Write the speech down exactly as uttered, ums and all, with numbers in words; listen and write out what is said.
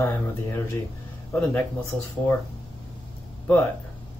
Or the energy or the neck muscles for. But